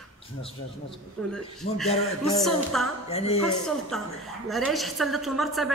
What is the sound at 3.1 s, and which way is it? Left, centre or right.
Speech, centre.